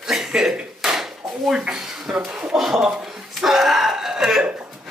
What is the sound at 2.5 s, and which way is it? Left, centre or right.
Throat clearing, centre.